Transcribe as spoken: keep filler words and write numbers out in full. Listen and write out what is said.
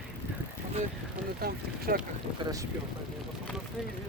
One, one tam w tych krzakach to teraz śpią pewnie, bo są nocnymi.